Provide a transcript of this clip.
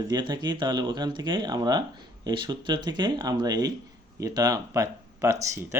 দিয়ে থাকি, তাহলে ওখান থেকেই আমরা এই সূত্র থেকেই আমরা এই এটা পাচ্ছি, তাই।